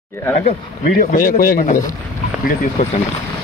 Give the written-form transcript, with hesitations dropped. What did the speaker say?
Video తీసుకోవచ్చండి.